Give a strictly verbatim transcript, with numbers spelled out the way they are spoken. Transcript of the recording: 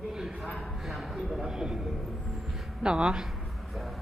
หรอ